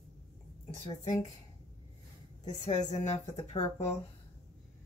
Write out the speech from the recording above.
So I think this has enough of the purple.